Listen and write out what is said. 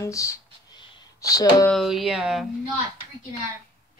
So, yeah. Not freaking out.